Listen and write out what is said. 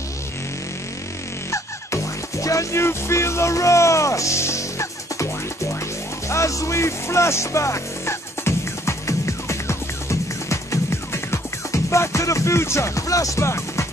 Can you feel the rush as we flash back? Back to the future, flashback.